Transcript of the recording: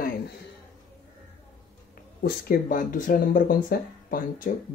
9। उसके बाद दूसरा नंबर कौन सा है, 5 चौक।